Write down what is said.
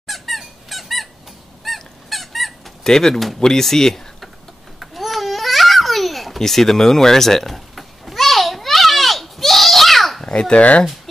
David, what do you see? The moon! You see the moon? Where is it? Wait, wait, see you! Right there.